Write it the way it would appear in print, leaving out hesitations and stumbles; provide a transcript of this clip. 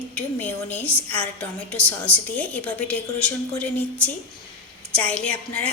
একটু মেয়োনিজ আর tomato sauce দিয়ে এভাবে ডেকোরেশন করে নিচ্ছি। চাইলে আপনারা